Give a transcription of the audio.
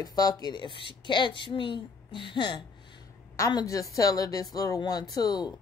Fuck it. If she catch me, I'ma just tell her this little one too.